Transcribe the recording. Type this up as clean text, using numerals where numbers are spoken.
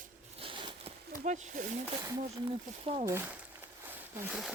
Ну, бач, ми так може не попало. Там трохи.